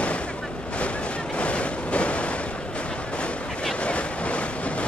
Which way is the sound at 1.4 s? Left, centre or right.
Left.